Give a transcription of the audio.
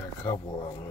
A couple of them.